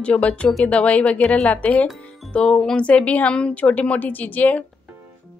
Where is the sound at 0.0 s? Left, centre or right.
Centre.